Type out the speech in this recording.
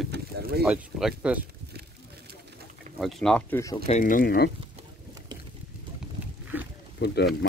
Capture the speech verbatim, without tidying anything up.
Als Breakfast. Als Nachtisch, okay, nung, ne? Put the.